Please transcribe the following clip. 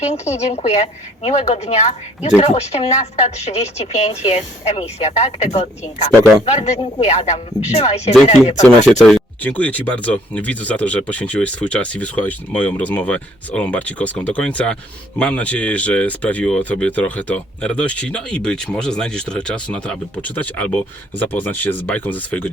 Pięknie dziękuję. Miłego dnia. Jutro Dzięki. 18:35 jest emisja, tak? Tego odcinka. Spoko. Bardzo dziękuję, Adam. Trzymaj się. Na razie, pa, pa. Dzięki, trzymaj się, cześć. Dziękuję Ci bardzo, widzu, za to, że poświęciłeś swój czas i wysłuchałeś moją rozmowę z Olą Barcikowską do końca. Mam nadzieję, że sprawiło Tobie trochę to radości, no i być może znajdziesz trochę czasu na to, aby poczytać albo zapoznać się z bajką ze swojego